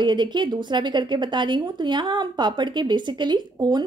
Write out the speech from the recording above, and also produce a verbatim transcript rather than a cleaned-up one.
ये देखिए दूसरा भी करके बता रही हूँ। तो यहाँ हम पापड़ के बेसिकली कोन।